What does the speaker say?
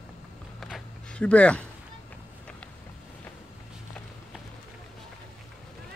Super.